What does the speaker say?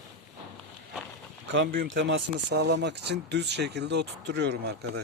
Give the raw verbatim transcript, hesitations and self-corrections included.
Kambiyum temasını sağlamak için düz şekilde oturtturuyorum arkadaşlar.